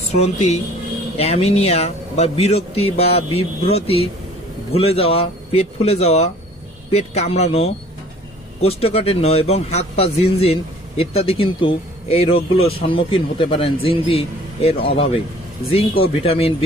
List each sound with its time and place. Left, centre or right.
0.1 s a man's voice: left